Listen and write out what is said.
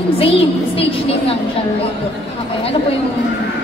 Zane, stage name lang siya, right? Okay, ano po yung